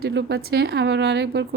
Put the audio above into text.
Loop আছে, আবারও আরেকবার।